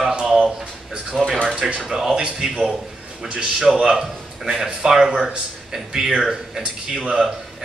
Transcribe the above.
Hall, as Colombian architecture, but all these people would just show up, and they had fireworks and beer and tequila.